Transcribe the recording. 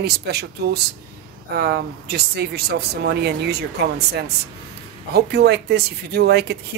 Any special tools, just save yourself some money and use your common sense. I hope you like this. If you do like it, hit